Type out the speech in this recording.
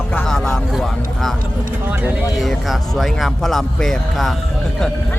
พระอารามหลวงค่ะ โอเคค่ะ สวยงามพระราม 8ค่ะ